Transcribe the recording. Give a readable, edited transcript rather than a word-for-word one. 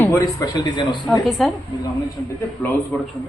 Shibori special design వస్తుంది. Okay sir. మీరు గమనించినట్టయితే బ్లౌజ్ కూడా చూడండి.